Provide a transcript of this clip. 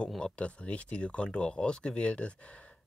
Gucken, ob das richtige Konto auch ausgewählt ist.